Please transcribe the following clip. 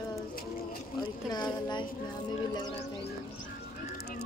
और इतना ज़्यादा लाइफ में हमें भी लग रहा है पहले।